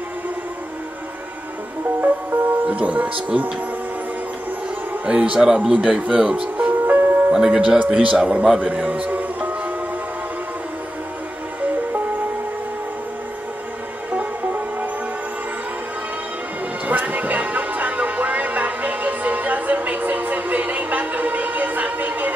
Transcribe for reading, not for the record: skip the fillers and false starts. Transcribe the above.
This joint looks spooky. Hey, shout out Blue Gate Films. My nigga Justin, he shot one of my videos. Justin.